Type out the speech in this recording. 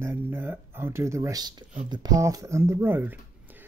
Then I'll do the rest of the path and the road.